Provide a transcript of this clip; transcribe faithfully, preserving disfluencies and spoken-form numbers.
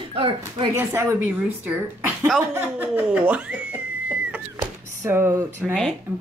Or, or I guess that would be rooster. Oh. So tonight I'm